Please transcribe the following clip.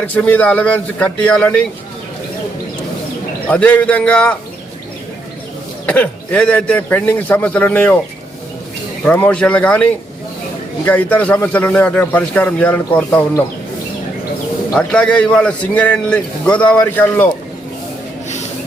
మీద అలవెన్స్ కట్టియాలని, అదేవిధంగా ఏదైతే పెండింగ్ సమస్యలు ఉన్నాయో ప్రమోషన్లు కానీ ఇంకా ఇతర సమస్యలు ఉన్నాయో వాటిని పరిష్కారం చేయాలని కోరుతా ఉన్నాం. అట్లాగే ఇవాళ సింగరేణి గోదావరిఖనిలో.